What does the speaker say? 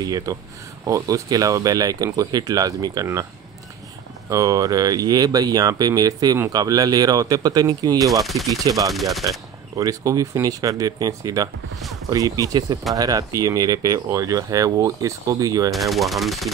है तो। और उसके अलावा बेल आइकन को हिट लाजमी करना। और ये भाई यहाँ पे मेरे से मुकाबला ले रहा होता है, पता नहीं क्यों ये वापसी पीछे भाग जाता है और इसको भी फिनिश कर देते हैं सीधा। और ये पीछे से फायर आती है मेरे पे और जो है वो इसको भी जो है वो हम।